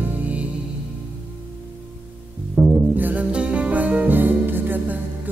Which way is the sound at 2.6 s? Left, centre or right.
Centre.